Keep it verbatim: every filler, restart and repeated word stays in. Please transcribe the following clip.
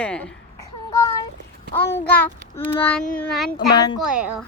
큰 건 뭔가 만만 딸 만. 거예요.